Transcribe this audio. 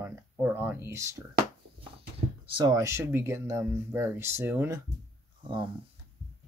Or on Easter. So I should be getting them very soon.